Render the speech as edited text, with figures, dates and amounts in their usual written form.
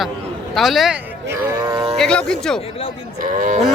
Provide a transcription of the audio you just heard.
তাহলে এগুলাও কিনছো? এগুলাও কিনছি। অন্য।